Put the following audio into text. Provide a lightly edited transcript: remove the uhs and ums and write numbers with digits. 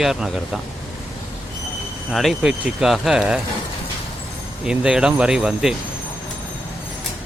நகர் தான். நடைப்பயிற்சிக்காக இந்த இடம் வரை வந்தேன்.